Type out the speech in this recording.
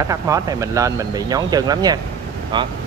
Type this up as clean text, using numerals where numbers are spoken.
SH Mode này mình lên mình bị nhón chân lắm nha. Đó.